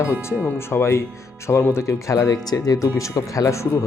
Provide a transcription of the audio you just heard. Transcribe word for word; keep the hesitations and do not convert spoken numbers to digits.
হচ্ছে এবং সবাই সবার মতো কেউ খেলা দেখছে, যেহেতু বিশ্বকাপ খেলা শুরু।